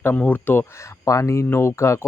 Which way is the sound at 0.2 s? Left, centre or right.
Left.